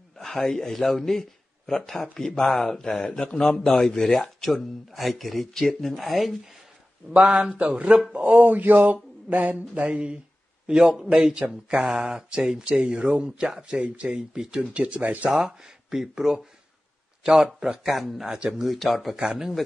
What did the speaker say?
ហើយឥឡូវនេះរដ្ឋាភិបាលដែលដឹកនាំដោយវីរៈជនឯករាជ្យជាតិនឹងឯង បានទៅរឹបអូសយកដែនដី យកដីចំការផ្សេងផ្សេង រោងចក្រផ្សេងផ្សេងពីជនជាតិស្បែកស ពីព្រោះចោតប្រកាន់ អាជំងឺចោតប្រកាន់ហ្នឹងវា។